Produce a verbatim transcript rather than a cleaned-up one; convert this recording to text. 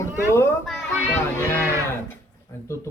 उडतो? पाण्यात. आणि तो.